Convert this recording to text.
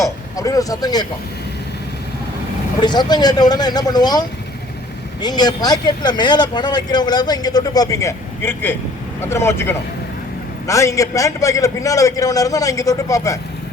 அப்படின்னு ஒரு சத்தம் கேட்கும். அப்படி சத்தம் கேட்ட உடனே என்ன பண்ணுவோம்? நீங்க பாக்கெட்ல மேல பணம் வைக்கிறவங்களா இருந்தா இங்க தொட்டு பாப்பீங்க, இருக்கு, பத்திரமா வச்சுக்கணும். நான் இங்க பேண்ட் பாக்கெட்ல பின்னால வைக்கிறவனா இருந்தா நான் இங்க தொட்டு பார்ப்பேன்.